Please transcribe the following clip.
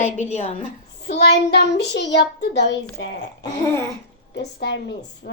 Biliyor onu. Slime'dan bir şey yaptı da o yüzden. Göstermeyin.